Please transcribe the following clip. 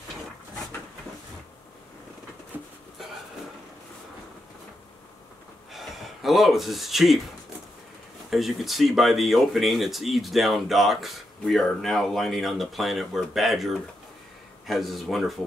Hello, this is Chief. As you can see by the opening, it's Eavesdown Docks. We are now landing on the planet where Badger has his wonderful